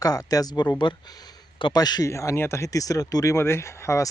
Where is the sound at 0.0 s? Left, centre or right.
Left.